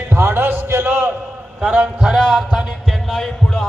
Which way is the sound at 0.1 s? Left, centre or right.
Right.